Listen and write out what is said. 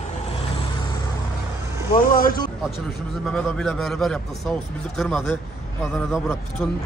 Vallahi çok. Açılışımızı Mehmet abiyle beraber yaptık. Sağ olsun bizi kırmadı. Adana'dan buraya bütün.